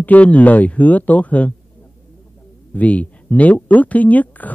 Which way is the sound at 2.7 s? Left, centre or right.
Centre.